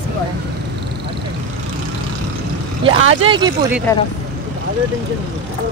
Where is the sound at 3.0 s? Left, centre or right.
Right.